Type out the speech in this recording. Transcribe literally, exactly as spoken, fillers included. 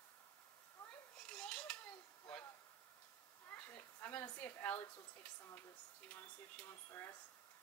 Where's the neighbors? What? I'm gonna see if Alex will take some of this. Do you wanna see if she wants the rest?